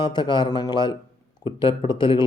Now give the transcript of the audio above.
കാരണങ്ങളാൽ കുറ്റപ്പെടുത്തലുകൾ.